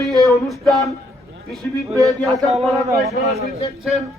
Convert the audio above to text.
এই অনুষ্ঠান কৃষিবিদ মেহেদী হাসান পলাশ ভাই সরাসরি দেখছেন।